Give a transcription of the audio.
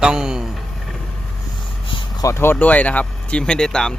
ต้อง ขอโทษด้วยนะครับ ที่ไม่ได้ตาม